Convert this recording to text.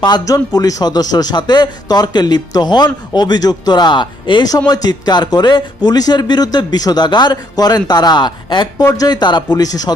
5 জন police সদস্যের সাথে তর্কে লিপ্ত হন অভিযুক্তরা। এই সময় চিৎকার করে পুলিশের বিরুদ্ধে বিষোদাগার করেন তারা। এক পর্যায়ে তারা পুলিশের